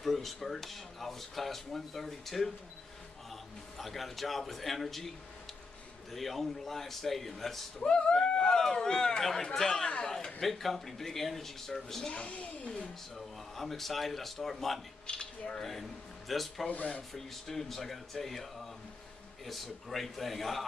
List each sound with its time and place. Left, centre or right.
0.0 s speech: centre
3.7 s speech: centre
6.1 s speech: centre
7.8 s speech: centre
10.0 s a sound: centre
10.4 s speech: centre
12.1 s speech: left
13.6 s speech: centre
15.0 s speech: left
16.3 s speech: centre
16.7 s speech: left
17.1 s speech: centre